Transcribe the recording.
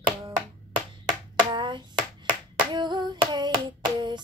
Go path. You hate this.